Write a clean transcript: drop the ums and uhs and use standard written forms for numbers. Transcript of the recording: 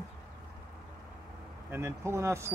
And then pull enough